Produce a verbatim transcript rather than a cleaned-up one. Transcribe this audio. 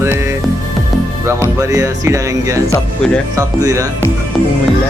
Brahmanbaria, চিটাগাঙ্গিয়া, চাঁদপুরে, Chandpura, Comilla.